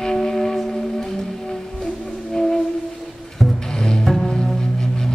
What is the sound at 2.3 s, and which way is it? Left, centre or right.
Music, centre.